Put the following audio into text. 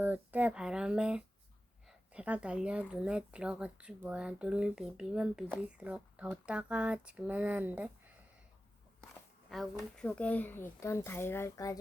그때 바람에 새가 날려 눈에 들어갔지 뭐야. 눈을 비비면 비빌수록 더 따가워지기만 하는데 아궁 속에 있던 달걀까지.